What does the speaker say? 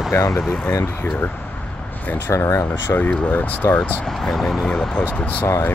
Down to the end here and turn around and show you where it starts and any of the posted signs.